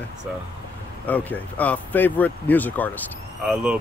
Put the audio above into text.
So. Okay. Favorite music artist? Lil.